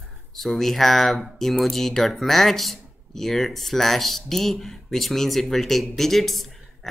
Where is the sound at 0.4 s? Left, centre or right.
Centre.